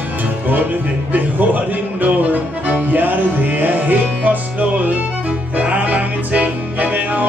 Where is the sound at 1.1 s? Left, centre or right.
Right.